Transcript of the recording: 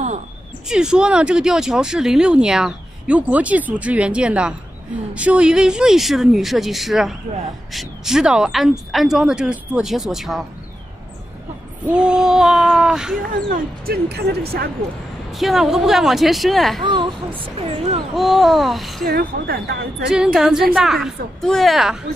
据说呢，这个吊桥是06年啊，由国际组织援建的，是由一位瑞士的女设计师，是指导安装的这座铁索桥。哇！天哪，这你看看这个峡谷，天哪，我都不敢往前伸哎！哦，好吓人啊！哇，这人好胆大，真胆真大，对。